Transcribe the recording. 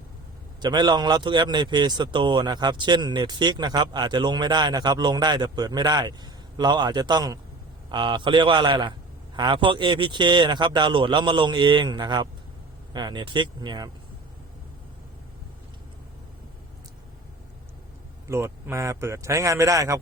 จะไม่รองรับทุกแอปใน Play Store นะครับ เช่น Netflix นะครับ อาจจะลงไม่ได้นะครับ ลงได้แต่เปิดไม่ได้ เราอาจจะต้อง เขาเรียกว่าอะไรล่ะ หาพวก APK นะครับ ดาวน์โหลดแล้วมาลงเองนะครับNetflix เนี่ยครับ โหลดมาเปิดใช้งานไม่ได้ครับ